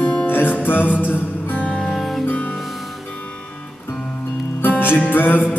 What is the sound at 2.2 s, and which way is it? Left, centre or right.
Music, left.